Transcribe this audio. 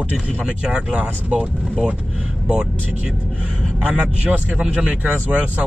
Thing for my car glass about ticket. And I just came from Jamaica as well, so.